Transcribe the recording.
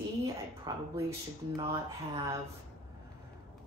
I probably should not have.